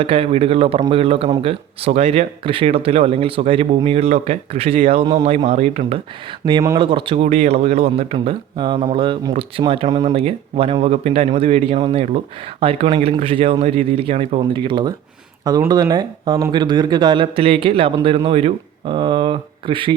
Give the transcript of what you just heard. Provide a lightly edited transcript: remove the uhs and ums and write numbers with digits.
ഒക്കെ വീടുകളിലോ പറമ്പുകളിലോ ഒക്കെ നമുക്ക് സ്വകാര്യ കൃഷിയിടത്തിലോ അല്ലെങ്കിൽ സ്വകാര്യ ഭൂമികളിലോ ഒക്കെ കൃഷി ചെയ്യാവുന്ന ഒന്നായി മാറിയിട്ടുണ്ട്. നിയമങ്ങൾ കുറച്ചുകൂടി ഇളവുകൾ വന്നിട്ടുണ്ട്. നമ്മൾ മുറിച്ച് മാറ്റണമെന്നുണ്ടെങ്കിൽ വനം വകുപ്പിന്റെ അനുമതി മേടിക്കണമെന്നേ ഉള്ളൂ. ആർക്ക് വേണമെങ്കിലും കൃഷി ചെയ്യാവുന്ന രീതിയിലേക്കാണ് ഇപ്പോൾ വന്നിരിക്കുന്നത്. അതുകൊണ്ട് തന്നെ നമുക്കൊരു ദീർഘകാലത്തിലേക്ക് ലാഭം തരുന്ന ഒരു കൃഷി.